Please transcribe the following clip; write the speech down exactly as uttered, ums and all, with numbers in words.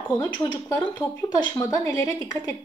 Konu çocukların toplu taşımada nelere dikkat